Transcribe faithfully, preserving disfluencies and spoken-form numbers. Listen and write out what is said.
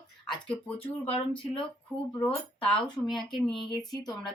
আজকে প্রচুর গরম ছিল, খুব রোদ, তাও সুমিয়াকে নিয়ে গেছি। তোমরা।